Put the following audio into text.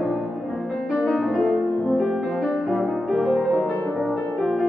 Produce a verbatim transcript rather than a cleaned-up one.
(no speech)